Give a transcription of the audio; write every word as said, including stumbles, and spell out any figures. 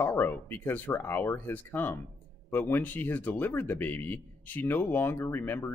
Sorrow, because her hour has come. But when she has delivered the baby, she no longer remembers.